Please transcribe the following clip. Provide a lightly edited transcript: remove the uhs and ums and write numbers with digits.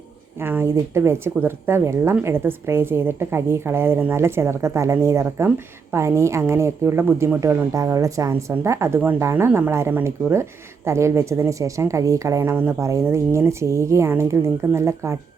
ഇതിട്ട് വെച്ച് കുതിർത്ത വെള്ളം എടുത്ത് സ്പ്രേ ചെയ്തിട്ട് കഴുകി കളയാതിരുന്നാൽ ചിലർക്ക് തലനീരിറക്കം, പനി അങ്ങനെയൊക്കെയുള്ള ബുദ്ധിമുട്ടുകൾ ഉണ്ടാകാനുള്ള ചാൻസ് ഉണ്ട്. അതുകൊണ്ടാണ് നമ്മൾ അരമണിക്കൂർ തലയിൽ വെച്ചതിന് ശേഷം കഴുകി കളയണമെന്ന് പറയുന്നത്. ഇങ്ങനെ ചെയ്യുകയാണെങ്കിൽ നിങ്ങൾക്ക് നല്ല